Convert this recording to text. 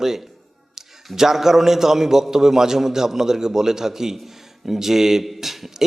যার কারণে তো আমি বক্তব্যে মাঝে মধ্যে আপনাদেরকে বলে থাকি যে।